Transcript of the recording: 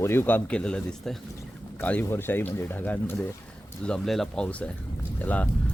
कोरीव काम केलेलं दिसतंय. काळी भोरशाही म्हणजे ढगांमध्ये जो जमलेला पाऊस आहे त्याला.